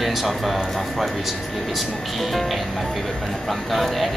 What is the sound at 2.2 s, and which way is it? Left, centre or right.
Speech, centre.